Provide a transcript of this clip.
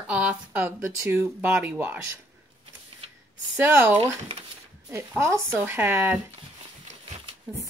Off of the two body wash. So it also had, let's